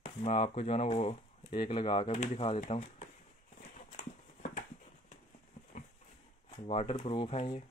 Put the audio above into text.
मैं आपको जो है ना वो एक लगा कर भी दिखा देता हूँ। वाटर प्रूफ है ये।